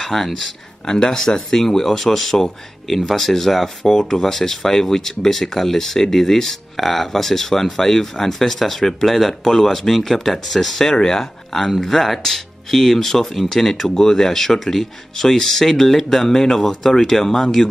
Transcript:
Hands. And that's the thing we also saw in verses 4 to verses 5, which basically said this, verses 4 and 5. And Festus replied that Paul was being kept at Caesarea and that he himself intended to go there shortly. So he said, "Let the men of authority among you